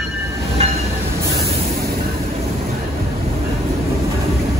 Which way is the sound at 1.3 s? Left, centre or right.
Right.